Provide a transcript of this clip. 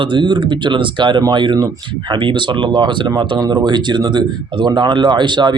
ദീർഘിപ്പിച്ചുള്ള നിസ്കാരമായിരുന്നു ഹബീബ് സല്ലല്ലാഹു അലൈഹി വസല്ലം തങ്ങൾ നിർവഹിച്ചിരുന്നത്. അതുകൊണ്ടാണല്ലോ ആയിഷ.